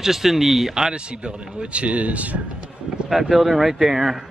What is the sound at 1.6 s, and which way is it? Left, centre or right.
Speech, right.